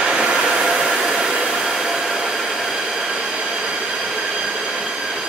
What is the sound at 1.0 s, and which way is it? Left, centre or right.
Hair dryer, centre.